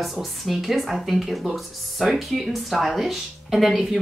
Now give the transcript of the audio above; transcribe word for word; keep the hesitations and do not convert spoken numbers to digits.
Or sneakers. I think it looks so cute and stylish. And then if you